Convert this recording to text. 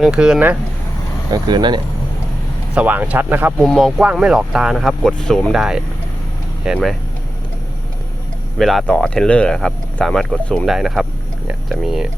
กลางคืนนะ กลางคืนนะเนี่ย สว่างชัดนะครับ มุมมองกว้างไม่หลอกตานะครับ กดซูมได้ เห็นไหม เวลาต่อเทรลเลอร์ครับ สามารถกดซูมได้นะครับ เนี่ยจะมี